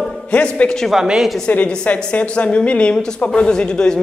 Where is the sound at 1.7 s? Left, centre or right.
Left.